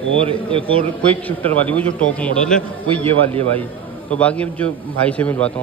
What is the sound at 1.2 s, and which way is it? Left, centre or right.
Speech, centre.